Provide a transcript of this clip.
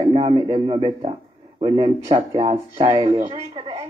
Now make them no better. When them chat and style you. Shericka, the